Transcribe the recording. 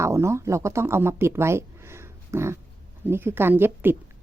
าเนาะเราก็ต้องเอามาปิดไว้ นะนี่คือการเย็บติด